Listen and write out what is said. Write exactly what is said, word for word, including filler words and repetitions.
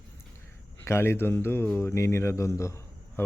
ಕಾಳಿದೊಂದು ನೀನಿರೋದೊಂದು.